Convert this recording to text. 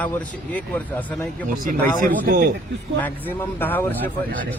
वर्ष, एक वर्ष असं नाही की फक्त 10 वर्ष, मॅक्झिमम 10 वर्ष.